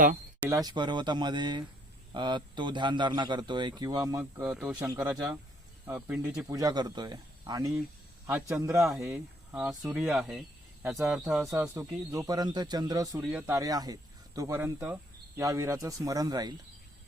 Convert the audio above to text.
कैलाश पर्वतामध्ये तो ध्यानधारणा करतोय किंवा मग तो शंकराच्या पिंडीची पूजा करतोय. आणि हा चंद्र आहे, हा सूर्य आहे. याचा अर्थ असा असतो की जोपर्यंत चंद्र, सूर्य, तारे आहेत तोपर्यंत या वीराचं स्मरण राहील.